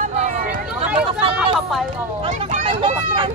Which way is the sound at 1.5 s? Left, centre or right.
Centre.